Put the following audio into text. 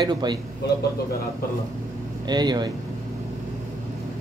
ایݙو پئی۔ تھوڑا پر تو کر، ہتھ پرلا۔ اے ہی ہوئی۔